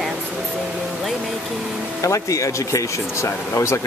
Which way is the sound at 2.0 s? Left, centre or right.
Left.